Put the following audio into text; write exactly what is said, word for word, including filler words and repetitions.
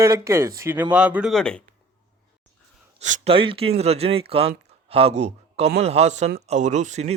ಏಳಕ್ಕೆ ಸಿನಿಮಾ ಬಿಡುಗಡೆ. Style king Rajinikanth ಹಾಗೂ ಕಮಲ್ ಹಾಸನ್ ಅವರು ಸಿನಿ.